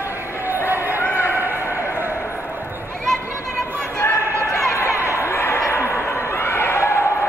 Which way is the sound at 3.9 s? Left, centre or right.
Left.